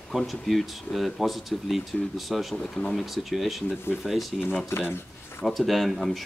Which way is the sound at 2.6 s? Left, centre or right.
Centre.